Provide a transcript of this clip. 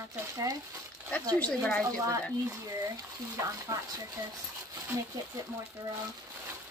That's okay. That's usually what I do with it. A lot easier to use it on flat surface, and it gets it more thorough.